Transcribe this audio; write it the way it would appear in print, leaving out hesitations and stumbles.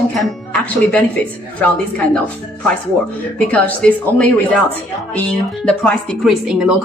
Can actually benefit from this kind of price war because this only results in the price decrease in the local.